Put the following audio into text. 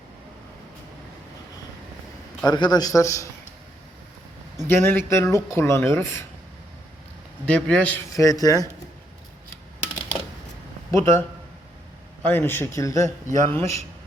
Arkadaşlar, genellikle Look kullanıyoruz. Debriyaj FT. Bu da aynı şekilde yanmış.